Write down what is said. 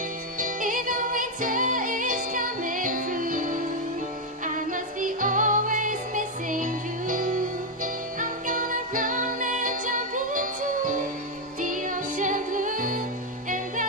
Even winter is coming through, I must be always missing you. I'm gonna run and jump into the ocean blue and.